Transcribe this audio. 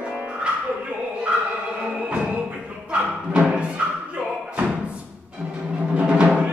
Oh, you with your boundless, your.